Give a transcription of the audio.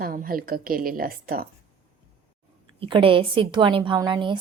काम हलकं केलेलं असतं. इकडे सिद्धू आणि भावनाने.